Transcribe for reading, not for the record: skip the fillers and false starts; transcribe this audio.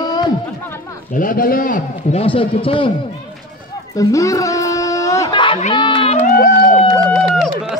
Dala-dala. Pinasa Kuchong. Tumira!